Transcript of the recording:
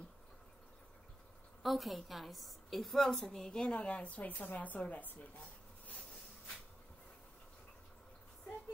Okay, guys, it froze on me again. I gotta play something else or back to that.